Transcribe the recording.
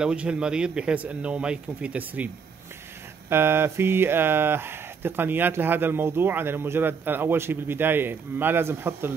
وجه المريض بحيث انه ما يكون في تسريب. في تقنيات لهذا الموضوع. أنا لمجرد أنا أول شيء بالبداية ما لازم أحط.